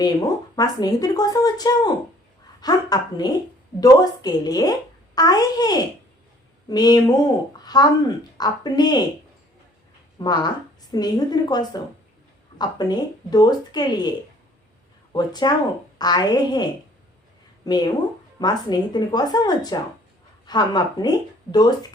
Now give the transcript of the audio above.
మేము మా స్నేహితుని కోసం వచ్చాము. హమ్ అప్నే దోస్త్ కే లియే ఆయే హే. మేము, హమ్, అప్నే, మా స్నేహితుని కోసం, అప్నే దోస్త్ కే లియే వచ్చాము, ఆయే హే. మేము మా స్నేహితుని కోసం వచ్చాము. హమ్ అప్నే దోస్త్.